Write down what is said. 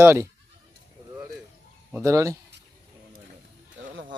বাড়ি? ওদের বাড়ি।